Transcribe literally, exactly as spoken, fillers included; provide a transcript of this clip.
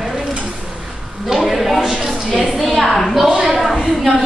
No, they are. Yes, they are. No, they are. No.